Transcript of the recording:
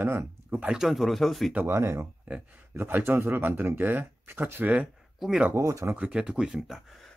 그 발전소를 세울 수 있다고 하네요. 예, 그래서 발전소를 만드는 게 피카츄의 꿈이라고 저는 그렇게 듣고 있습니다.